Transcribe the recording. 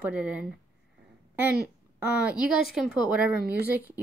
Put it in. And you guys can put whatever music.